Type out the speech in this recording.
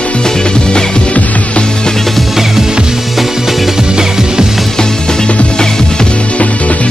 (no speech)